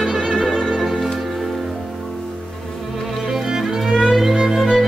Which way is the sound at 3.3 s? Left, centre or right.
Centre.